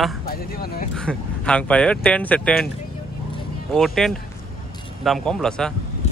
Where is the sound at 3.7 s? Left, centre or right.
Centre.